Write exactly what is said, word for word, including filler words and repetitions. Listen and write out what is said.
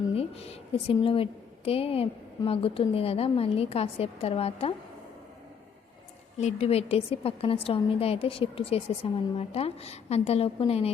ఈ సిమ్లో పెడితే మగ్గుతుంది కదా. మళ్ళీ కాసేపు తర్వాత లిడ్ పెట్టేసి పక్కన స్టవ్ మీద అయితే షిఫ్ట్ చేసేసామన్నమాట. అంతలోపు నేను.